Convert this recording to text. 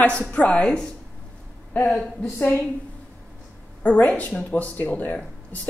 My surprise, the same arrangement was still there.